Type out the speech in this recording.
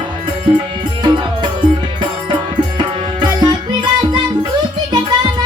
कला, क्रीडा, संस्कृती जतन.